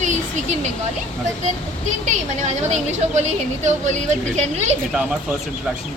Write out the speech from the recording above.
We speak in Bengali, but then তিনটেই, মানে মাঝে মধ্যে ইংলিশেও বলি, হিন্দিতেও বলি, বাট জেনারেলি এটা আমার ফার্স্ট ইন্টারাকশন।